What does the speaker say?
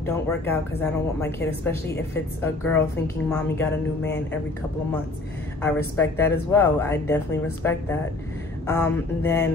Don't work out because I don't want my kid, especially if it's a girl, thinking mommy got a new man every couple of months. I respect that as well. I definitely respect that. Then